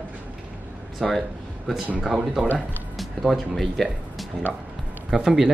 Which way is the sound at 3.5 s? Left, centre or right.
Centre.